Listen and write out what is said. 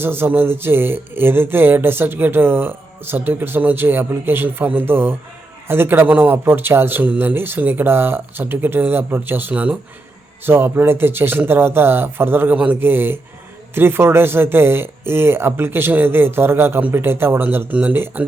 సంబంధించి ఏదైతే death certificate సంబంధించి అప్లికేషన్ ఫామ్ ఉందో అది ఇక్కడ మనం అప్లోడ్ చేయాల్సి ఉంటుందండి. సో నేను ఇక్కడ సర్టిఫికేట్ అనేది అప్లోడ్ చేస్తున్నాను. సో అప్లోడ్ అయితే చేసిన తర్వాత ఫర్దర్గా మనకి 3-4 డేస్ అయితే ఈ అప్లికేషన్ అనేది త్వరగా కంప్లీట్ అయితే అవ్వడం జరుగుతుందండి. అంటే.